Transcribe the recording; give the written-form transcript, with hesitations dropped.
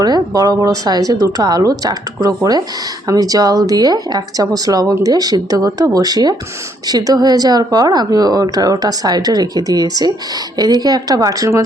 করে বড় বড় সাইজে দুটো আলু চার টুকরো করে আমি জল দিয়ে 1 চামচ লবণ দিয়ে সিদ্ধ করতে বসিয়ে, সিদ্ধ হয়ে যাওয়ার পর আমি ওটা সাইডে রেখে দিয়েছি। এদিকে একটা বাটির মধ্যে।